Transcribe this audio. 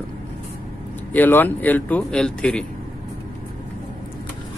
L1, L2, L3।